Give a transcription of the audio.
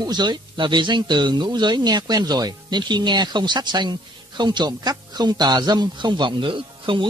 Ngũ giới là vì danh từ ngũ giới nghe quen rồi, nên khi nghe không sát sanh, không trộm cắp, không tà dâm, không vọng ngữ, không uống.